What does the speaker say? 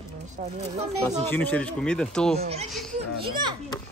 Tá sentindo o cheiro de comida? Tô.